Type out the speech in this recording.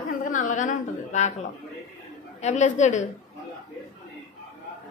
కిందకి నల్లగానే ఉంటుంది లాకలో. అభిలేష్ గడు.